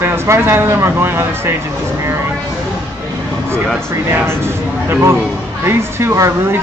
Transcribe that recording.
I'm surprised neither of them are going on the stage and just mirroring. Ooh, that's free damage. They're both. These two are literally.